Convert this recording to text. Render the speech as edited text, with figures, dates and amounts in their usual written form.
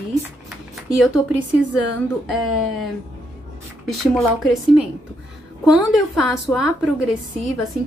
E eu tô precisando estimular o crescimento. Quando eu faço a progressiva, assim.